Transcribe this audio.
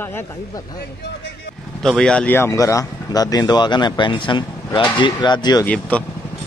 तो भैया लिया हम घर, दादी ने दवा करना पेंशन, राजी राजी होगी अब तो।